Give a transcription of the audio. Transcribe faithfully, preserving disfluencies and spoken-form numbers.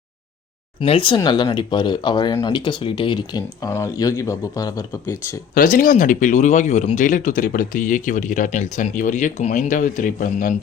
Nelson நல்லா நடிப்பார், அவரை நான் நடிக்க சொல்லிட்டே இருக்கேன். ஆனால் யோகி பாபு பரபரப்பு பேச்சு. ரஜினிகாந்த் நடிப்பில் உருவாகி வரும் ஜெயிலர் டூ திரைப்படத்தை இயக்கி வருகிறார் நெல்சன். இவர் இயக்கும் ஐந்தாவது திரைப்படம் தான்.